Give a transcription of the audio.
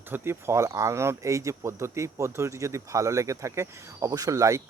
পদ্ধতি, ফল আনানোর এই যে পদ্ধতি, এই পদ্ধতিটি যদি ভালো লেগে থাকে অবশ্যই লাইক।